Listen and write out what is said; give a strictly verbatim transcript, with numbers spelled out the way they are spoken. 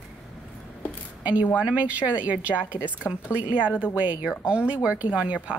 And you wanna make sure that your jacket is completely out of the way. You're only working on your pocket.